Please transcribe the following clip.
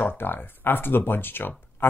Shark dive, after the bungee jump,